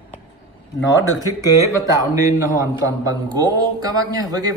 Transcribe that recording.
Nó được thiết kế và tạo nên hoàn toàn bằng gỗ các bác nhé, với cái.